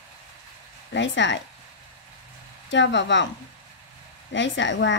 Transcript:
Lấy sợi cho vào vòng, lấy sợi qua.